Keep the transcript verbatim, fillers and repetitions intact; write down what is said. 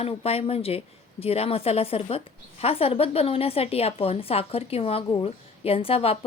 उपाय म्हणजे जिरा मसाला सरबत. हा सरबत बनवण्यासाठी आपण साखर किंवा गूळ यांचा वापर.